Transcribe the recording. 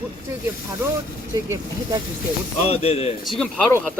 저기 바로 저기 해다 주세요. 아, 네네. 지금 바로 갖다.